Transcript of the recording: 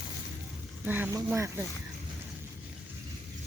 งามมากๆเลยค่ะ